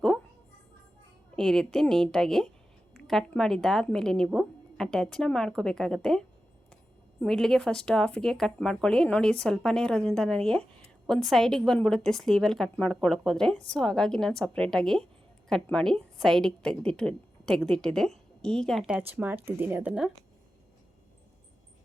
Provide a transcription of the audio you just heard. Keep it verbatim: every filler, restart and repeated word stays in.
ಈ ರೀತಿ ನೀಟಾಗಿ ಕಟ್ ಮಾಡಿದ್ದಾದಮೇಲೆ ನೀವು ಅಟ್ಯಾಚ್ನ ಮಾಡ್ಕೋಬೇಕಾಗತ್ತೆ. ಮಿಡ್ಲಿಗೆ ಫಸ್ಟ್ ಹಾಫಿಗೆ ಕಟ್ ಮಾಡ್ಕೊಳ್ಳಿ. ನೋಡಿ, ಸ್ವಲ್ಪನೇ ಇರೋದ್ರಿಂದ ನನಗೆ ಒಂದು ಸೈಡಿಗೆ ಬಂದ್ಬಿಡುತ್ತೆ ಸ್ಲೀವಲ್ಲಿ ಕಟ್ ಮಾಡ್ಕೊಳ್ಳೋಕೆ ಹೋದರೆ. ಸೊ ಹಾಗಾಗಿ ನಾನು ಸಪ್ರೇಟಾಗಿ ಕಟ್ ಮಾಡಿ ಸೈಡಿಗೆ ತೆಗೆದಿಟ್ಟು ತೆಗೆದಿಟ್ಟಿದ್ದೆ. ಈಗ ಅಟ್ಯಾಚ್ ಮಾಡ್ತಿದ್ದೀನಿ ಅದನ್ನು.